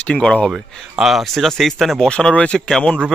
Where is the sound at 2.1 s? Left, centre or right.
Centre.